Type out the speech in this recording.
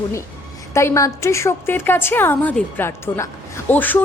তাই মাতৃশক্তির কাছে আমাদের প্রার্থনা। অসুর।